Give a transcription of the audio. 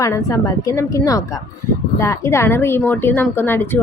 പണം സമ്പാദിക്കാൻ നമുക്കിനി നോക്കാം. ഇതാണ് റീമോട്ടീവ്. നമുക്കൊന്ന് അടിച്ചു.